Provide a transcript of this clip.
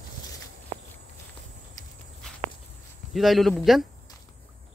Hindi tayo lulubog dyan.